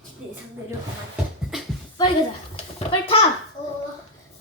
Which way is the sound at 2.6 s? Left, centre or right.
Left.